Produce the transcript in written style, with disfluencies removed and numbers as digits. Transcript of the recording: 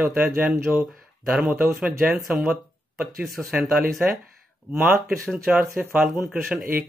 होता है, जैन जो धर्म होता है उसमें जैन संवत 2547 है। माघ कृष्ण 4 से फाल्गुन कृष्ण 1